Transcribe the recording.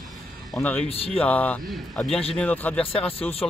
On a réussi à bien gêner notre adversaire assez haut sur le